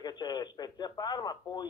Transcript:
Che c'è Spezia Parma, poi.